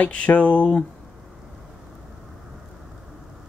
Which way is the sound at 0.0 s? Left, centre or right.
Centre.